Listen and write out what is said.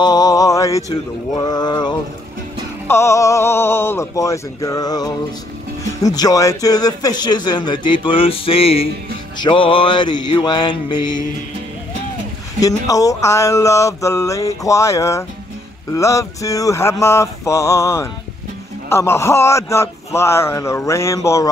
Joy to the world, all the boys and girls. Joy to the fishes in the deep blue sea. Joy to you and me. You know I love the late choir, love to have my fun. I'm a hard nut flyer and a rainbow.